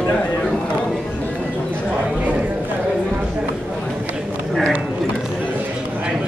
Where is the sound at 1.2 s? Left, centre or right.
Centre.